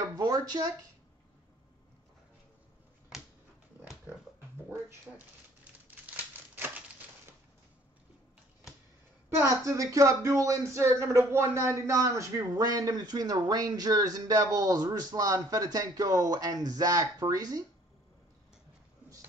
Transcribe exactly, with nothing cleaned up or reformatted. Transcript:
Voracek. Jakub Voracek. Path to the Cup dual insert number to one ninety-nine, which should be random between the Rangers and Devils, Ruslan Fedotenko and Zach Parise.